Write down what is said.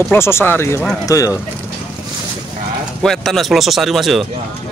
Plososari, waduh ya. Wetan Mas Plososari Mas yo.